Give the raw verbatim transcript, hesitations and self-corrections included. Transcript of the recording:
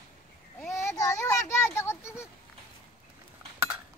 এ জলে হয়ে যায়, এটা করতেছি।